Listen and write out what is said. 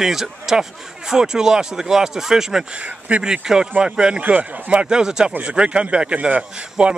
Tough 4-2 loss to the Gloucester Fishermen. Peabody coach Mark Bettencourt. Mark, that was a tough one. It was a great comeback in the bottom.